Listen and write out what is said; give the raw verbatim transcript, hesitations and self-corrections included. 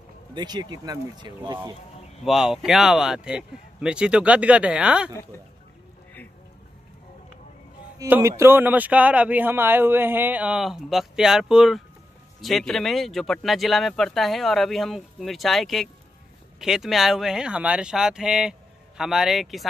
देखिए कितना मिर्च है, वाह वाह क्या बात है, मिर्ची तो गदगद है। हाँ तो मित्रों नमस्कार, अभी हम आए हुए हैं बख्तियारपुर क्षेत्र में जो पटना जिला में पड़ता है, और अभी हम मिर्चाई के खेत में आए हुए हैं। हमारे साथ हैं हमारे किसान।